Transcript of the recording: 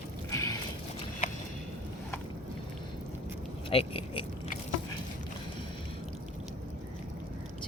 Ay.